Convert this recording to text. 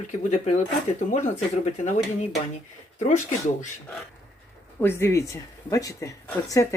Тільки буде прилипати, то можна це зробити на водяній бані. Трошки довше. Ось дивіться, бачите, оце.